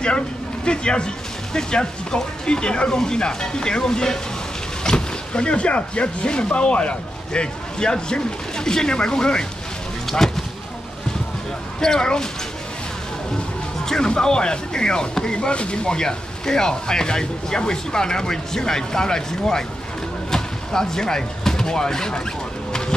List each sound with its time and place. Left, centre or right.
0.7 s speech: left
11.8 s speech: centre
13.8 s speech: centre
20.2 s a sound: centre